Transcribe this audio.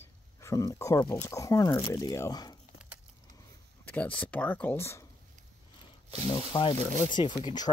From the Korpel's Corner video. It's got sparkles, but no fiber. Let's see if we can try.